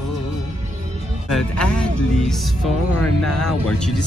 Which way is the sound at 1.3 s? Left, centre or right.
Centre.